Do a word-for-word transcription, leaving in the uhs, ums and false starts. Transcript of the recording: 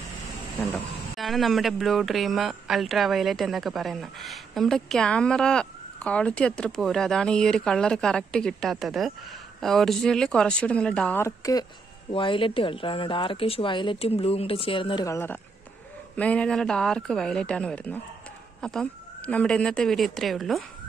കണ്ടോ, ഇതാണ് നമ്മുടെ blue dream, ultra violet എന്നൊക്കെ പറയുന്നത്. നമ്മുടെ ക്യാമറ ക്വാളിറ്റി അത്ര പോരാ, അതാണ് ഈ ഒരു കളർ കറക്റ്റ് കിട്ടാത്തത്. ഒറിജിനലി കുറച്ചുകൂടി നല്ല ഡാർക്ക് വയലറ്റ് കളറാണ്. ഡാർക്കിഷ് വയലറ്റും ബ്ലൂവും കൂടെ ചേർന്നൊരു കളറാണ്. മെയിനായിട്ട് നല്ല ഡാർക്ക് വയലറ്റാണ് വരുന്നത്. അപ്പം നമ്മുടെ ഇന്നത്തെ വീഡിയോ ഇത്രയേ ഉള്ളൂ.